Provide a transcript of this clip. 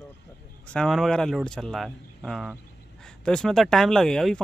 सामान वगैरह लोड चल रहा है। हाँ, तो इसमें तो टाइम लगेगा अभी।